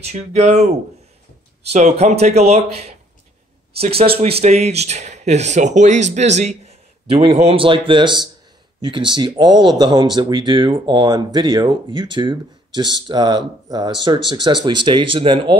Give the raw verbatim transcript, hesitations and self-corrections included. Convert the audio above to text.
To go. So come take a look. Successfully Staged is always busy doing homes like this. You can see all of the homes that we do on video, YouTube. Just uh, uh, search Successfully Staged, and then all.